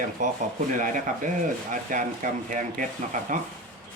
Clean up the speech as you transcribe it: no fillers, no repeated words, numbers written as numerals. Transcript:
ขอขอบคุณหลายๆนะครับเด้ออาจารย์กำแพงเพชรเนาะครับเนาะ